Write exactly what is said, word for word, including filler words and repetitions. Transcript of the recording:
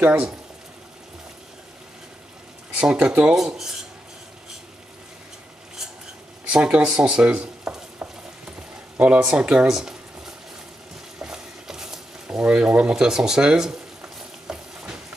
quinze, cent quatorze, cent quinze, cent seize. Voilà, cent quinze. Ouais, on va monter à cent seize.